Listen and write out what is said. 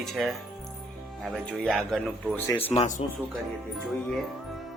છે. હવે જોઈએ આગળનું પ્રોસેસમાં શું શું કરીએ તે જોઈએ.